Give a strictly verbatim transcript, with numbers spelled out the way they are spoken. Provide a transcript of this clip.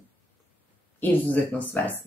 Izuzetno svesno.